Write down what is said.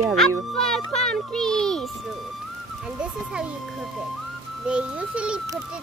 Up for palm trees. And this is how you cook it. They usually put it